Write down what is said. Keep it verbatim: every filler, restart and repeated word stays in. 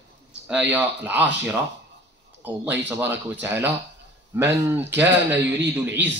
آية العاشرة، قول الله تبارك وتعالى: من كان يريد العزة.